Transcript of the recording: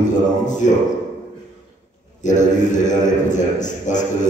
Uygulamamız yok. Ya da yüzdeler yapılacakmış. Başka.